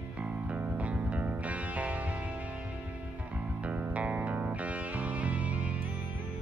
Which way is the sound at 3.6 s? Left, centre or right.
Right.